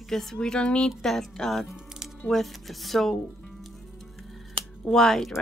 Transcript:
Because we don't need that width so wide, right?